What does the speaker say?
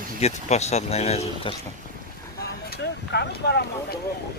Ketib boshladilar, aziz yurtdoshlar.